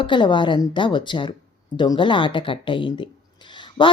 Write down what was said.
పక్కల వారంతా వచ్చారు. దొంగల ఆట కట్టయింది.